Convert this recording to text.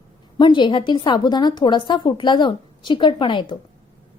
म्हणजे ह्यातील साबुदाणा थोडासा फुटला जाऊन चिकटपणा येतो.